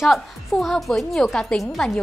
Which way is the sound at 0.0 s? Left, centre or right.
Centre.